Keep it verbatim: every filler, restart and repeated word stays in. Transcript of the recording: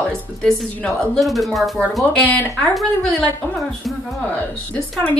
But this is, you know, a little bit more affordable. And I really, really like, oh my gosh, oh my gosh. This kind of